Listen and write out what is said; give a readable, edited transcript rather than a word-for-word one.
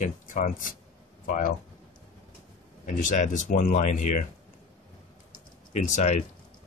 Conf file and just add this one line here inside.